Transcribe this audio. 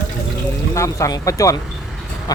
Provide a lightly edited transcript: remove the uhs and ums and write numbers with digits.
ตามสั่งป้าจ้อน